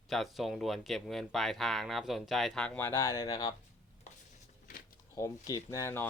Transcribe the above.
จัดส่งด่วนเก็บเงินปลายทางนะครับ สนใจทักมาได้เลยนะครับ คมกริบแน่นอน